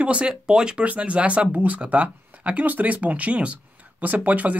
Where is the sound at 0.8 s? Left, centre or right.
Right.